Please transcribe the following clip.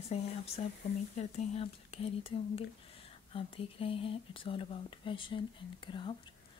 कैसे हैं आप सब? उम्मीद करते हैं आप सब खैरियत से होंगे। आप देख रहे हैं it's all about fashion and craft.